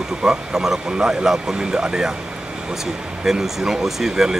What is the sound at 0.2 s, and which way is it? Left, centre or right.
Speech, centre.